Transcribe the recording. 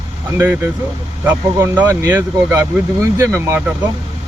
అందరికీ తెలుసు. తప్పకుండా నియోజకవర్గ అభివృద్ధి గురించే మేము మాట్లాడతాం.